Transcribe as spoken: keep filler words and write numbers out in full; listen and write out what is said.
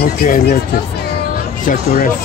Okay, okay. Satu.